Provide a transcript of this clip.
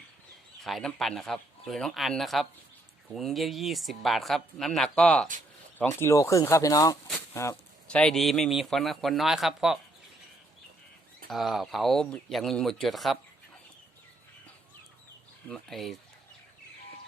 ขายน้ำปั่นนะครับโดยน้องอันนะครับ ถุง20 บาทครับ น้ำหนักก็2 กิโลครึ่งครับพี่น้องครับ ใช้ดีไม่มีควันควันน้อยครับ เพราะ เผาอย่างหมดจุดครับ ไอ